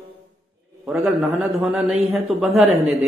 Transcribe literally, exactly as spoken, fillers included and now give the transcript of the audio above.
और अगर नहाना धोना नहीं है तो बंधा रहने दे।